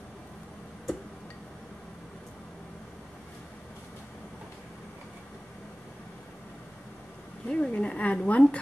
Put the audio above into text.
Okay, we're going to add 1